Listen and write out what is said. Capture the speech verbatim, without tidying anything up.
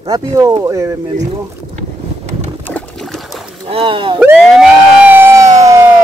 Rápido, eh, mi amigo. Ah.